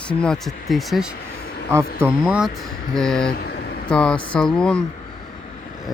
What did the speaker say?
17 тисяч, автомат та салон.